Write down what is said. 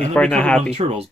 He's probably not happy. Turtles.